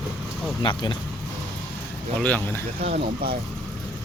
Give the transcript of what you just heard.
โอ้หนักเลยนะ เอาเรื่องเลยนะ เดี๋ยวค่าขนมไป